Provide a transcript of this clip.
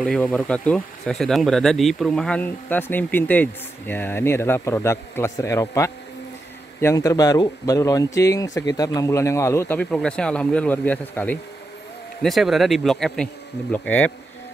Wabarakatuh. Saya sedang berada di perumahan Tasnim Vintage. Ya, ini adalah produk klaster Eropa yang terbaru, baru launching sekitar 6 bulan yang lalu, tapi progresnya alhamdulillah luar biasa sekali. Ini saya berada di Blok F nih. Ini Blok F.